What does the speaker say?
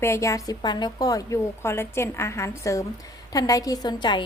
ฟยาสีฟันแล้วก็ยูคอลลาเจนอาหารเสริม ท่านใดที่สนใจ